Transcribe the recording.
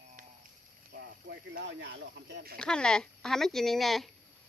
ว่าป่วยขึ้นแล้วหญ้าเลาะคำแท่งไป ขั้นเลยเอาให้มันกินเองแน่